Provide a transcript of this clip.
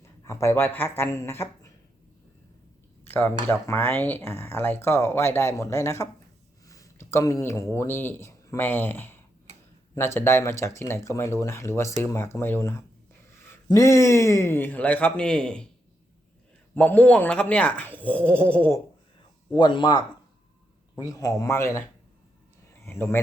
เอาไปไหว้พระกันนะครับ ก็มีดอกไม้อะไรก็ไหว้ได้หมดเลยนะครับ ก็มีโอ้โหนี่แม่ น่าจะได้มาจากที่ไหนก็ไม่รู้นะ หรือว่าซื้อมาก็ไม่รู้นะครับ นี่อะไรครับนี่มะม่วงนะครับเนี่ยโอ้โหอ้วนมากอุ้ยหอมมากเลยนะดมไม่